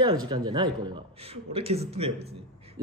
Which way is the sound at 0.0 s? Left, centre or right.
Centre.